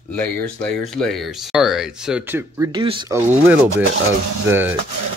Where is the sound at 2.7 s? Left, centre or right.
Centre.